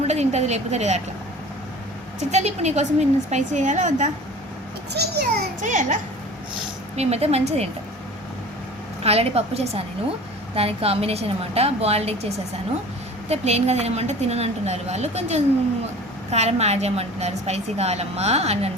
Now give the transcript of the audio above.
ఉంటే తింటుంది, లేకపోతే లేదు అట్లా. చిత్తల్లి, ఇప్పుడు నీకోసం నేను స్పైసీ చేయాలా వద్దా? చేయాలా? మేమైతే మంచిగా తింటాం. ఆల్రెడీ పప్పు చేశాను నేను, దానికి కాంబినేషన్ అనమాట. బాయిల్డ్ ఎగ్ చేసేసాను. అయితే ప్లెయిన్గా తినమంటే తినను అంటున్నారు వాళ్ళు. కొంచెం కారం యాడ్ చేయమంటున్నారు, స్పైసీ కావాలమ్మా అని.